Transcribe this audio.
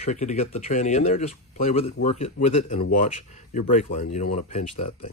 Tricky to get the tranny in there, just play with it, work it with it, and watch your brake line. You don't want to pinch that thing.